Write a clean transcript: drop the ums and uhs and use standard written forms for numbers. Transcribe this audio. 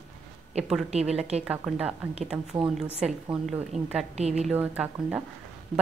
ఎప్పుడు టీవీలకే కాకుండా అంకితం ఫోన్లు, సెల్ ఫోన్లు, ఇంకా టీవీలో కాకుండా.